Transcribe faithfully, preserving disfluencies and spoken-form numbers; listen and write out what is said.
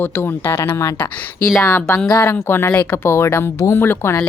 పోతూ ఉంటారనమాట. ఇలా బంగారం కొనలేకపోవడం, భూములు కొనలే.